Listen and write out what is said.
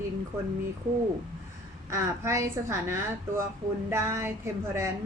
ดินคนมีคู่ ไพ่สถานะตัวคุณได้ Temperance.